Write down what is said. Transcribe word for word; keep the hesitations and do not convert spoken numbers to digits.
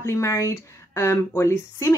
Happily married, um, or at least seemingly.